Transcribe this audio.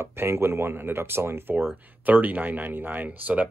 Penguin one ended up selling for $39.99. So that